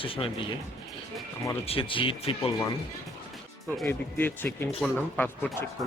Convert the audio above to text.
স্টেশনের দিকে। আমার হচ্ছে G111। তো এদিক দিয়ে চেক ইন করলাম, পাসপোর্ট চেক করলাম।